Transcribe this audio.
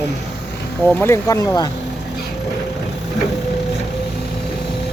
โอมมาเลี้ยงก้อนมาว่า